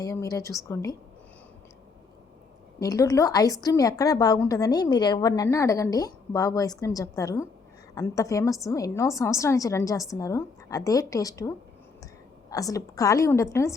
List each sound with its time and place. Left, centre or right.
0.0 s a woman's voice: centre
2.8 s a woman's voice: centre